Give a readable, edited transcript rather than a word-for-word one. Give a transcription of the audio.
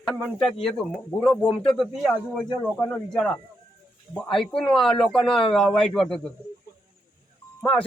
म्हणतात येतो गुरं बोमटत होती, आजूबाजूच्या लोकांना विचारा, ऐकून लोकांना वाईट वाटत होतं. मग.